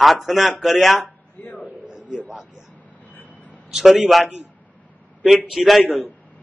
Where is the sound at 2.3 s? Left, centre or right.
Centre.